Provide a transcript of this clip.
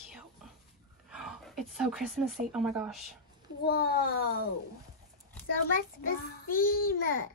Cute. It's so Christmassy. Oh my gosh. Whoa. So much Piscina.